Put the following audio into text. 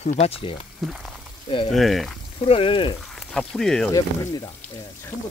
풀밭이래요. 예, 예. 네. 풀을 다 풀이에요. 예, 여기는. 풀입니다. 예, 전부.